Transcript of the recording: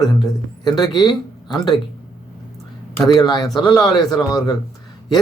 என்றைக்கு? அன்றைக்கு நபிகள் நாயகம் ஸல்லல்லாஹு அலைஹி வஸல்லம் அவர்கள்.